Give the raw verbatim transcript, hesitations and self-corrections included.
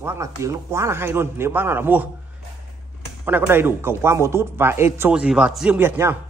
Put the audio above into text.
Bác là tiếng nó quá là hay luôn nếu bác nào đã mua. Con này có đầy đủ cổng quang Bluetooth và echo reverb riêng biệt nhá.